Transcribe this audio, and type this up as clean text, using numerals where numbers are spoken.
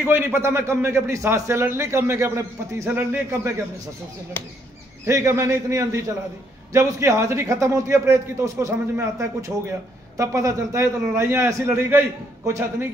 कोई नहीं पता मैं कब में के अपनी सास से लड़ ली, कब में के अपने पति से लड़ ली, कब में के अपने ससुर से लड़ ली। ठीक है, मैंने इतनी अंधी चला दी। जब उसकी हाजिरी खत्म होती है प्रेत की तो उसको समझ में आता है कुछ हो गया, तब पता चलता है तो लड़ाइयाँ ऐसी लड़ी गई, कुछ हद नहीं।